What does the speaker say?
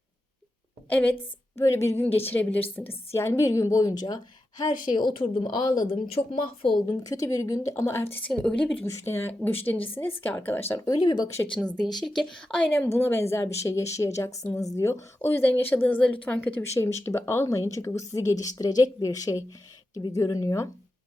Evet, böyle bir gün geçirebilirsiniz. Yani bir gün boyunca her şeye oturdum, ağladım, çok mahvoldum, kötü bir gündü ama ertesi gün öyle bir güçlenirsiniz ki arkadaşlar. Öyle bir bakış açınız değişir ki aynen buna benzer bir şey yaşayacaksınız diyor. O yüzden yaşadığınızda lütfen kötü bir şeymiş gibi almayın. Çünkü bu sizi geliştirecek bir şey gibi görünüyor.